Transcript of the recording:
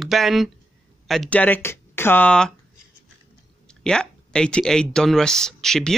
Ben, a Derek Carr. Yeah, 88 Donruss Tribute.